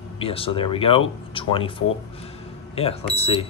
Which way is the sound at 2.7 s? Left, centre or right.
Centre.